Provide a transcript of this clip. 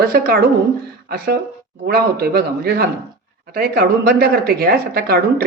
थोडंसं काढून असं गोळा होतोय बघा, म्हणजे झालं. आता हे काढून बंद करते गॅस. आता काढून.